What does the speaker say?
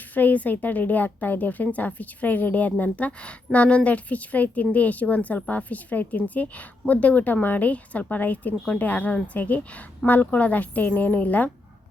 Fry ಸಹಿತ ready ಆಗ್ತಾಯಿದೆ friends. ಆ fish fry ready ಆದ ನಂತರ ನಾನೊಂದೆರಡು ಫಿಶ್ ಫ್ರೈ ತಿಂದು, ಯಶಿಗೊಂದು ಸ್ವಲ್ಪ ಫಿಶ್ ಫ್ರೈ ತಿನ್ನಿಸಿ, ಮುದ್ದೆ ಊಟ ಮಾಡಿ, ಸ್ವಲ್ಪ ರೈಸ್ ತಿಂದ್ಕೊಂಡು ಆರಾಮ್ಸಾಗಿ ಮಲ್ಕೊಳ್ಳೋದಷ್ಟೇ, ಇನ್ನೇನು ಇಲ್ಲ.